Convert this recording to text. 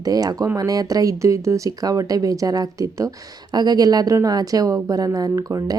ಯಾಕೋ ಮನೆ ಹತ್ರ ಇದ್ದು ಇದ್ದು ಸಿಕ್ಕಾಪಟ್ಟೆ ಬೇಜಾರಾಗ್ತಿತ್ತು. ಹಾಗಾಗಿ ಎಲ್ಲಾದ್ರೂ ಆಚೆ ಹೋಗಿ ಬರೋಣ ಅಂದ್ಕೊಂಡೆ.